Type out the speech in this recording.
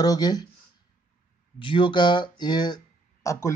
करोगे जियो का ये आपको।